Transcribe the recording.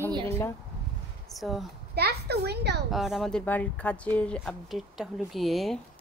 আলহামদুলিল্লাহ। So That's the window. আর আমাদের বাড়ির কাজের আপডেটটা হলো গিয়ে,